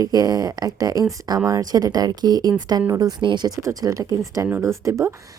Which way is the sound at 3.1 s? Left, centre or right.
Right.